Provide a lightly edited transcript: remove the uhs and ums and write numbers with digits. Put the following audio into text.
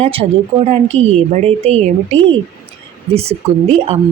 చదువుకోవడానికి ఏ బడైతే ఏమిటి? విసుక్కుంది అమ్మ.